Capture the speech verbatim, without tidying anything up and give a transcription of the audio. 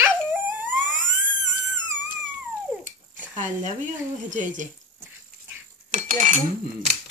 I love you 해줘야지. 음.